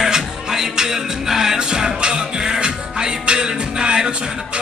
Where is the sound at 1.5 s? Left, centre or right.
Right.